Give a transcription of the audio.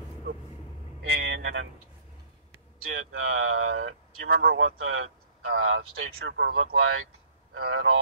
And do you remember what the state trooper looked like at all?